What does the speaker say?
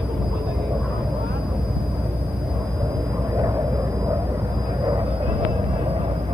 (no speech)